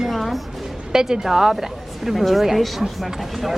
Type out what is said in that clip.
No. Będzie dobre. Spróbuję. Pyszny, mam taki.